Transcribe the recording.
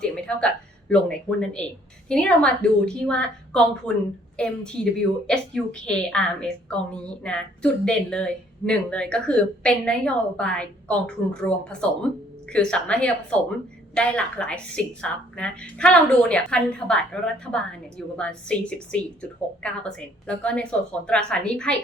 สี่ยงไม่เท่ากับลงในหุ้นนั่นเอง ทีนี้เรามาดูที่ว่ากองทุน MTW SUK RMS กองนี้นะ จุดเด่นเลยหนึ่งเลยก็คือเป็นนโยบายกองทุนรวมผสม คือสามารถที่จะผสมได้หลากหลายสินทรัพย์นะ ถ้าเราดูเนี่ยพันธบัตรรัฐบาลเนี่ยอยู่ประมาณ 44.69%แล้วก็ในส่วนของตราสารหนี้ภาค